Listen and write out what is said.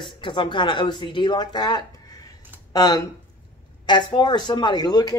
Because I'm kind of OCD like that. As far as somebody looking